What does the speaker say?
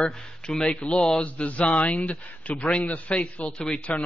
To make laws designed to bring the faithful to eternal.